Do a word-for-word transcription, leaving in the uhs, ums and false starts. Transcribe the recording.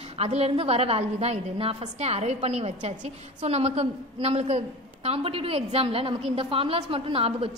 அதுலேருந்து வர வேல்யூ தான் இது. நான் ஃபஸ்ட்டு அரைவ் பண்ணி வச்சாச்சு. ஸோ நமக்கு நம்மளுக்கு காம்படிட்டிவ் எக்ஸாமில் நமக்கு இந்த ஃபார்முலாஸ் மட்டும் ஞாபகம்.